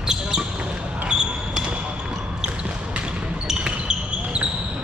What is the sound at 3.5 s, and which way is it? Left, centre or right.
Basketball bounce, right.